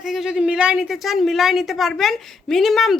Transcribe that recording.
থেকে যদি মিলায় নিতে চান, মিলায় নিতে পারবেন। মিনিমাম।